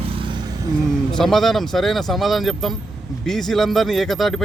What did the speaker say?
సరైన సమాధానం చెప్తాం. బీసీలందరినీ ఏకతాటిపై.